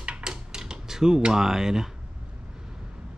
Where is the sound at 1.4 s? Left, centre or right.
Centre.